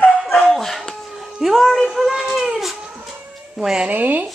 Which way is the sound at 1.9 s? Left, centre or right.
Centre.